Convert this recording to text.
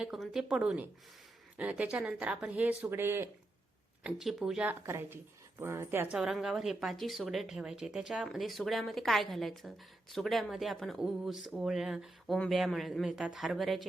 करून ते पडू नये. त्याच्यानंतर आपण हे सुगडेची पूजा करायची. त्या चौरंगावर हे पाचही सुगडे ठेवायचे. त्याच्यामध्ये सुगड्यामध्ये काय घालायचं? सुगड्यामध्ये आपण ऊस, ओंब्या मिळतात, हरभऱ्याचे.